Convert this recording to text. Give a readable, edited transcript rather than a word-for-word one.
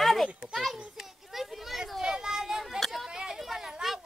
Cállense, que estoy filmando.